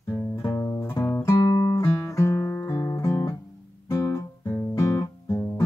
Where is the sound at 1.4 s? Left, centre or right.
Left.